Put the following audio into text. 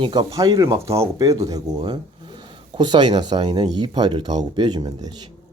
그러니까 파이를 막 더하고 빼도 되고, 코사인이나 사인은 2파이를 더하고 빼주면 되지.